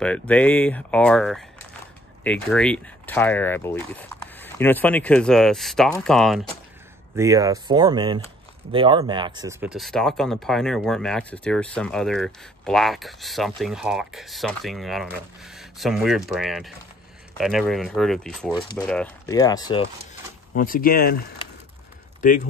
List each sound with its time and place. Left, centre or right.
0.0 s speech: centre
7.2 s speech: centre
20.5 s speech: left
22.2 s speech: left